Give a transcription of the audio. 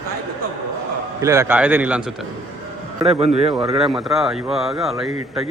ಇಲ್ಲ ಇಲ್ಲ, ಕಾಯೋದೇನಿಲ್ಲ ಅನ್ಸುತ್ತೆ. ಕಡೆ ಬಂದ್ವಿ, ಹೊರಗಡೆ ಮಾತ್ರ ಇವಾಗ ಲೈಟಾಗಿ.